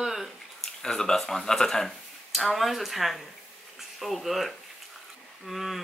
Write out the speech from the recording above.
This is the best one. That's a 10. That one's a 10. So good.